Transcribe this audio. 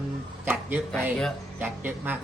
จัดเยอะไป จัดเยอะ จัดเยอะมาก